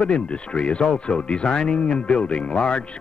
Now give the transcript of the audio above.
Industry is also designing and building large